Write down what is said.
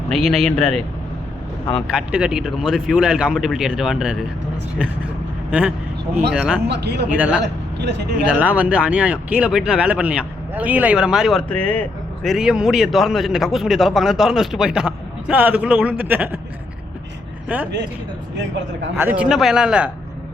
நெய்ய நெய்யன்றாரு. அவன் கட்டு கட்டிக்கிட்டு இருக்கும்போது fuel oil compatibility எடுத்துட்டு வான்றாரு. இதெல்லாம் வந்து அநியாயம். கீழே போயிட்டு நான் வேலை பண்ணலையா? கீழே இவரை மாதிரி ஒருத்தர் பெரிய மூடியை திறந்து வச்சு, இந்த கக்கூஸ் மூடியை திறப்பாங்களா, திறந்து வச்சுட்டு போயிட்டான். நான் அதுக்குள்ளே விழுந்துட்டேன். அது சின்ன பையன்லாம் இல்லை.